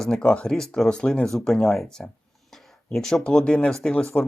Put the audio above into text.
Ріст рослини зупиняється. Якщо плоди не встигли сформуватися,